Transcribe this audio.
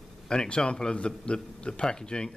An example of the packaging.